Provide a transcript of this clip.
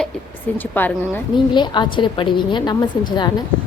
செஞ்சு பாருங்கங்க, நீங்களே ஆச்சரியப்படுவீங்க நம்ம செஞ்சதான்னு.